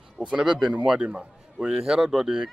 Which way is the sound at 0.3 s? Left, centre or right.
Centre.